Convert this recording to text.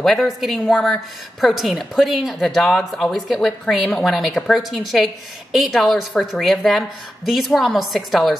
Weather's getting warmer. Protein pudding. The dogs always get whipped cream when I make a protein shake. $8 for 3 of them. These were almost $6.